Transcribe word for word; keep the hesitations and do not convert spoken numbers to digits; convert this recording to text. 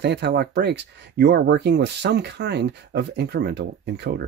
Anti-lock brakes, you are working with some kind of incremental encoder.